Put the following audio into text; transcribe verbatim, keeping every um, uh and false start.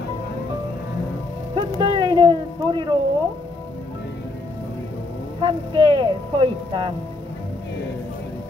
흔들리는 소리로 함께 서 있다.